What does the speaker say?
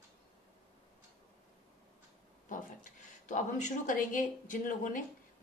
Perfect. तो अब हम शुरू करेंगे। जिन लोगों ने